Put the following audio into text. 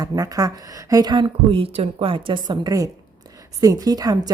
นะคะ ให้ท่านคุยจนกว่าจะสำเร็จ สิ่งที่ทำจะ